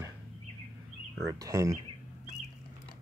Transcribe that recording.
Or a 10.